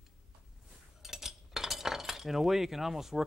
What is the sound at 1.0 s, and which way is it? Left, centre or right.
Cutlery, centre.